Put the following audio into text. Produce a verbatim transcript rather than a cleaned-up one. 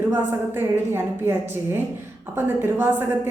திருவாசகத்தை எழுதி அனுப்பியாச்சு. அப்போ அந்த திருவாசகத்தின்.